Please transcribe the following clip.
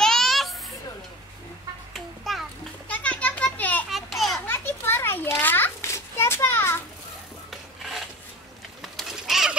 Kakak coba deh. Mati pora ya. Coba.